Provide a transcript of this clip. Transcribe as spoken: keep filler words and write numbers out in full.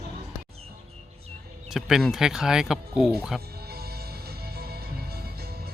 จะเป็นคล้ายๆกับกู่ครับ